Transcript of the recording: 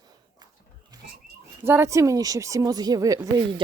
Зараз ці мені ще всі мозги виїдять.